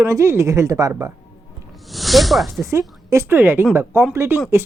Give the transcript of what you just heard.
অনুযায়ী লিখে ফেলতে পারবা। এরপর আসতেছি স্টোরি রাইটিং বা কমপ্লিটিং।